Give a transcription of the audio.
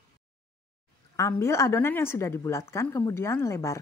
Ambil adonan yang sudah dibulatkan, kemudian lebarkan.